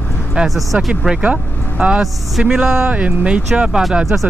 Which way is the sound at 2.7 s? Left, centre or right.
Right.